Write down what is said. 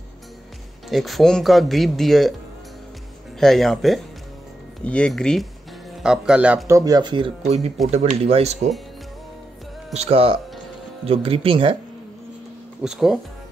एक फोम का ग्रिप दिए है यहाँ पे। ये ग्रिप आपका लैपटॉप या फिर कोई भी पोर्टेबल डिवाइस को उसका जो ग्रिपिंग है उसको।